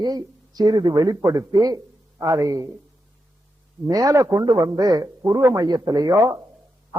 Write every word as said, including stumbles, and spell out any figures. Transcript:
சிறிது வெளிப்படுத்தி அதை மேலே கொண்டு வந்து புருவ மையத்திலேயோ.